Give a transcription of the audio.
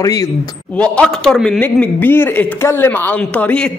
وأكتر من نجم كبير اتكلم عن طريقة.